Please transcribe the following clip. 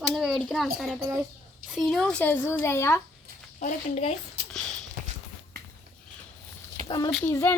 വന്ന് മേടിക്കുന്ന ആൾക്കാരാട്ടോ ഗൈസ്. ഫിനു, ഷെസു, ജയ അവരൊക്കെ ഉണ്ട് ഗൈസ്. നമ്മൾ പിസ്സയാണ്.